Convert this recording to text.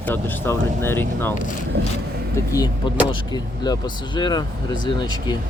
Також ставлять на оригінал. Такі подножки для пасажира, резиночки.